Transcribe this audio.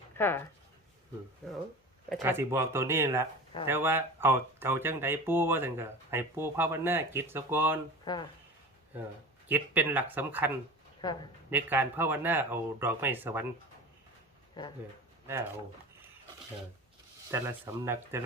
ค่ะ เอาก็ ก็สิบอกตัวนี้ละ ค่ะ แต่ว่าเอาจังใดปู่ว่าซั่นก็ให้ปู่ภาวนาจิตซะก่อน ค่ะ เออจิตเป็นหลักสำคัญ ค่ะ ในการภาวนาเอาดอกไม้สวรรค์ ค่ะ เออหน้าเอาแต่ละสำนักแต่ละ